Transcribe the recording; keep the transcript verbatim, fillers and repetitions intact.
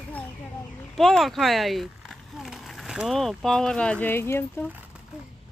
पोहा खाया ही। ओ पावर आ जाएगी अब तो।